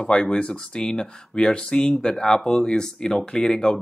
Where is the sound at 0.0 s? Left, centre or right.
Left.